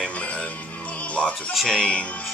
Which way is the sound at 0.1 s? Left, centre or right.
Left.